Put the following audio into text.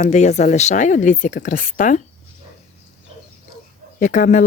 Я залишаю, дивіться, яка красота, яка.